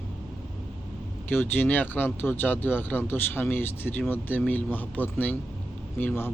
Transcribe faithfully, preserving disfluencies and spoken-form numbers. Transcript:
কেউ জিনে আক্রান্ত, জাদু আক্রান্ত, স্বামী স্ত্রীর মধ্যে মিল মহব্বত নেই, মিল মহব্বত।